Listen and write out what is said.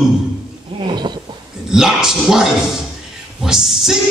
Lot's wife was sick.